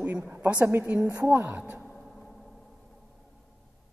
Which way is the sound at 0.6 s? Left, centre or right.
Right.